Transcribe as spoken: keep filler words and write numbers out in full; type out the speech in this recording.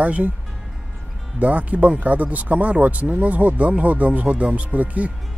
Da arquibancada dos camarotes, né? Nós rodamos, rodamos, rodamos por aqui.